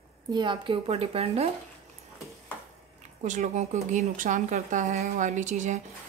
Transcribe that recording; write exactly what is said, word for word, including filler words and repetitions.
ये आपके ऊपर डिपेंड है। कुछ लोगों को घी नुकसान करता है, ऑयली चीज़ें।